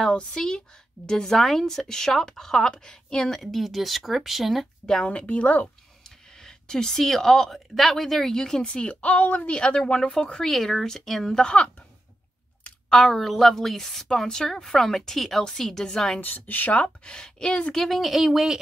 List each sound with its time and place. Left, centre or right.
0.1 s a woman's voice: centre
4.8 s speech: centre
6.0 s a woman's voice: centre
12.9 s speech: centre
14.0 s a woman's voice: centre
16.2 s speech: left
16.8 s a woman's voice: centre
17.7 s speech: centre